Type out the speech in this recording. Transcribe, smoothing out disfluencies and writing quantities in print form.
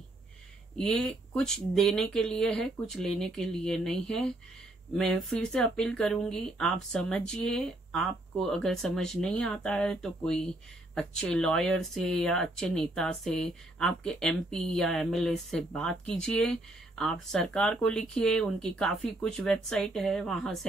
ये कुछ देने के लिए है, कुछ लेने के लिए नहीं है। मैं फिर से अपील करूंगी, आप समझिए। आपको अगर समझ नहीं आता है तो कोई अच्छे लॉयर से या अच्छे नेता से, आपके एमपी या एमएलए से बात कीजिए। आप सरकार को लिखिए, उनकी काफ़ी कुछ वेबसाइट है, वहाँ से।